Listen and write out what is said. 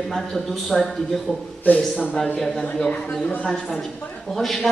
من تا 2 ساعت دیگه خب برسم برگردم بیام خونه. اینو 5 5 باهاش.